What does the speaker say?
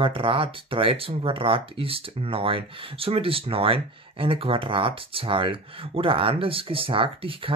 Quadrat. 3 zum Quadrat ist 9. Somit ist 9 eine Quadratzahl. Oder anders gesagt, ich kann